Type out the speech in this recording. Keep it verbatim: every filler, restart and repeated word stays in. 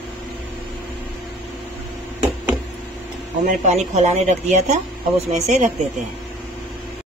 और मैंने पानी खौलाने रख दिया था, अब उसमें इसे रख देते हैं।